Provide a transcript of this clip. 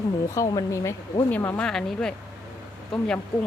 หมูเข้ามันมีไหมโอ้ยมีมาม่าอันนี้ด้วย ต้มยำกุ้ง